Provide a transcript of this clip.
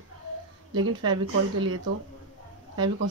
लेकिन फेविकॉल के लिए तो फेविकॉल।